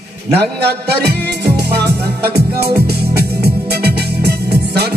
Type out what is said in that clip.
Nangadtarin su manga tagaw. Sa